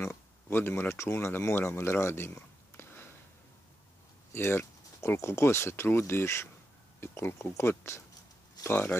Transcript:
Vodimo računa da moramo da radimo. Jer koliko god se trudiš i koliko god para.